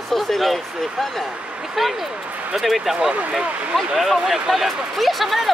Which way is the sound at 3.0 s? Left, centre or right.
Centre.